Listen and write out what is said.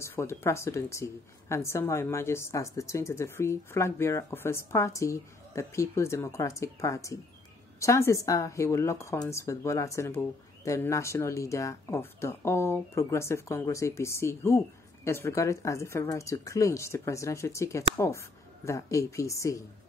For the presidency and somehow emerges as the 2023 flagbearer of his party, the People's Democratic Party. Chances are he will lock horns with Bola Tinubu, the national leader of the All Progressives Congress APC, who is regarded as the favorite to clinch the presidential ticket of the APC.